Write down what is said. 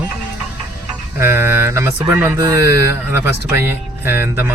நம்ம சுபன் வந்து அதான் ஃபஸ்ட்டு பையன். இந்த.